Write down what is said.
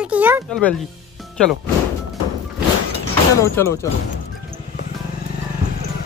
चल बैल जी, चलो चलो चलो चलो।